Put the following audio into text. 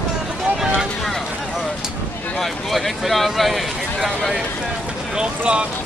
All right, go ahead, exit out right here. Exit out right here. Don't block.